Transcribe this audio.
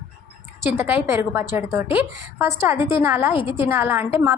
చింతకాయ పెరుగు పచ్చడితోటి. ఫస్ట్ అది తినాలా ఇది తినాలా అంటే మా